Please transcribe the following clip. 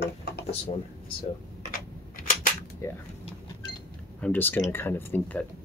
This one, so yeah. I'm just going to kind of think that